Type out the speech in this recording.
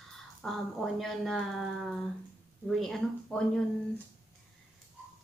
Onion na onion.